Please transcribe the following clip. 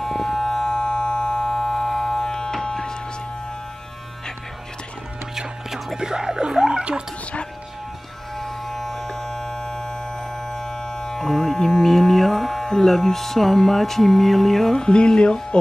Let me see, let me see. Here, you take it. Let me try. Let me try. Let me try. You're too savage. Wake up. Oh, Emilio, I love you so much, Emilio. Emilio.